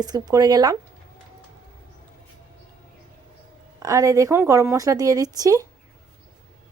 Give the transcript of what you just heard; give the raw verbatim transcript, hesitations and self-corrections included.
Skip করে গেলাম। আর এই দেখুন গরম মশলা দিয়ে দিচ্ছি।